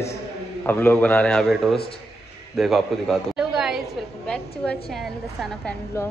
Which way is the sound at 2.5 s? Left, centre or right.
Centre.